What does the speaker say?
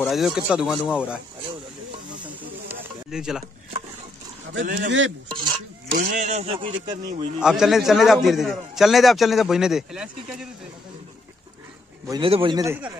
हो रहा है, जो कितना धुआं धुआं हो रहा है। ले चला। कोई दिक्कत नहीं। आप चलने दे, आप धीरे धीरे चलने दे, आप चलने दे, भुजने दे, भुजने दे, भुजने दे।